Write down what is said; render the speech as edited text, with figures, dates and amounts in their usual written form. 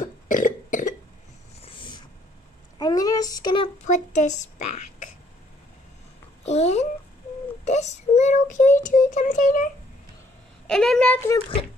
I'm just gonna put this back in this little cutie container. And I'm not gonna put